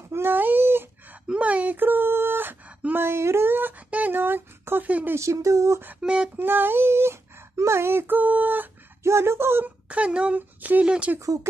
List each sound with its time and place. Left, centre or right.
0.1 s a sound: right
1.2 s a sound: centre
4.8 s speech: right
5.1 s speech: right
5.9 s a woman's voice: centre
6.3 s speech: right
9.0 s speech: right
9.8 s a woman's voice: centre